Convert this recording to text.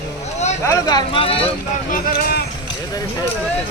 गरमा गरम, गरमा गरम.